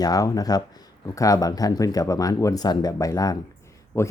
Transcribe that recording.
ยาวนะครับ ลูกค้าบางท่านเพิ่นก็ประมาณอ้วนสั้นแบบใบล่าง